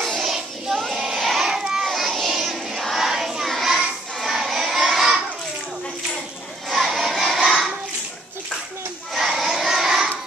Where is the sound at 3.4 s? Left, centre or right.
Centre.